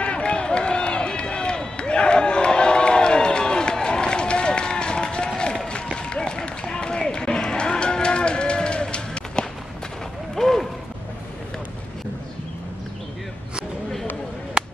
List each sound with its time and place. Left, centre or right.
0.0 s run: left
5.7 s a sound: left
10.3 s mechanisms: centre